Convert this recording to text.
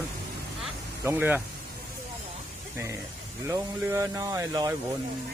ลงเรือ นี่ ลงเรือน้อยลอยวน